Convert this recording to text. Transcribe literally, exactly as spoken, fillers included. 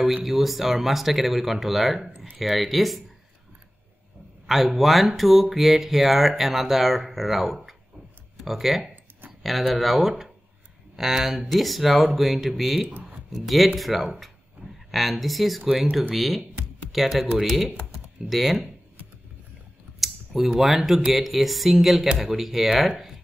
We use our master category controller. Here it is. I want to create here another route. Okay, another route, and this route going to be get route, and this is going to be category. Then we want to get a single category here.